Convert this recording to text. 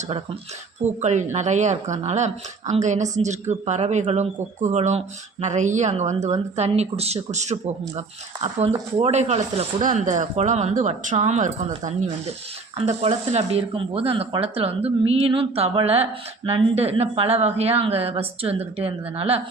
கிடக்கும். பூக்கள் நிறையா இருக்கிறதுனால அங்கே என்ன செஞ்சுருக்கு, பறவைகளும் கொக்குகளும் நிறைய அங்கே வந்து வந்து தண்ணி குடிச்சிட்டு குடிச்சிட்டு போகுங்க. அப்போ வந்து கோடை காலத்தில் கூட அந்த குளம் வந்து வற்றாமல் இருக்கும். அந்த தண்ணி வந்து அந்த குளத்துல அப்படி இருக்கும்போது அந்த குளத்துல வந்து மீனும் தவளை நண்டு இன்னும் பல வகையாக அங்கே வசித்து வந்துக்கிட்டே இருந்ததுனால.